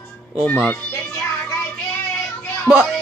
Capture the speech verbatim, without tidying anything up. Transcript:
Oh, Mark. Ba.